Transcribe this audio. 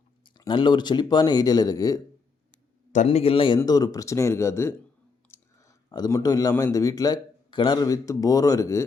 நல்ல ஒரு செழிப்பான ஏரியாவில் இருக்குது. தண்ணிக்கெல்லாம் எந்த ஒரு பிரச்சனையும் இருக்காது. அது மட்டும் இல்லாமல் இந்த வீட்டில் கிணறு வித் போரும் இருக்குது.